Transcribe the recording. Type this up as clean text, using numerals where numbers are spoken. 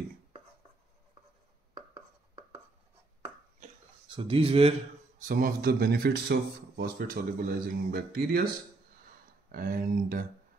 So these were some of the benefits of phosphate solubilizing bacteria, and